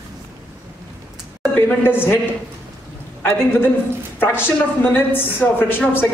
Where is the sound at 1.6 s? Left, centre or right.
Left.